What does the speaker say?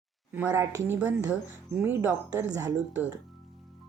मराठी निबंध, मी डॉक्टर झालो तर.